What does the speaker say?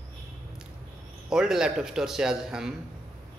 Old laptop store से आज हम।